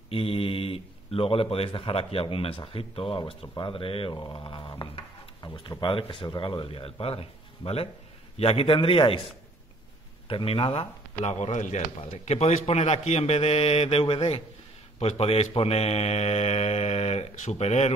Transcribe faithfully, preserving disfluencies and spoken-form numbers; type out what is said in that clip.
Y luego le podéis dejar aquí algún mensajito a vuestro padre o a, a vuestro padre, que es el regalo del Día del Padre, ¿vale? Y aquí tendríais terminada la gorra del Día del Padre. ¿Qué podéis poner aquí en vez de D V D? Pues podíais poner superhéroes.